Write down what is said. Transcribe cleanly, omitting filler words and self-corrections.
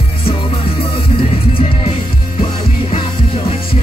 So much closer than today. Why we have to go and change.